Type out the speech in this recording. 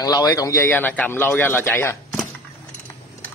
Lôi cái cọng dây ra nè, cầm lôi ra là chạy à.